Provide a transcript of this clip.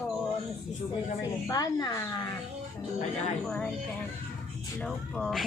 Ni Sister Silvana. Hi, hi. Hi, hi. Hello po.